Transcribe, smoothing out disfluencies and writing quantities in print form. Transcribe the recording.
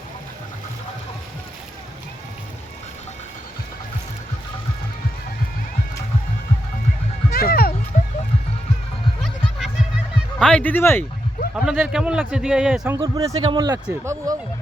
High দিদি ভাই, আপনাদের কেমন লাগছে দীঘা শঙ্করপুর এসে কেমন লাগছে? বাবু বাবু।